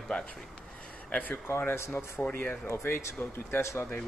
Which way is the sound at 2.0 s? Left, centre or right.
Left.